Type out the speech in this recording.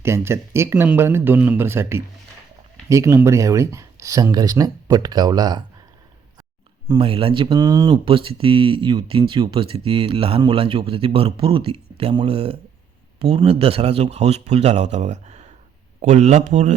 त्यांच्यात 1 नंबर आणि 2 नंबरसाठी 1 नंबर ह्यावेळी संघर्षने पटकावला. महिलांची पण उपस्थिती, युवतींची उपस्थिती, लहान मुलांची उपस्थिती भरपूर होती. त्यामुळं पूर्ण दसरा चौक हाऊसफुल झाला होता बघा. कोल्हापूर.